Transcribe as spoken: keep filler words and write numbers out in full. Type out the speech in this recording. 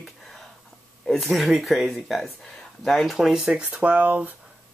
It's gonna be crazy, guys. nine twenty-six twelve.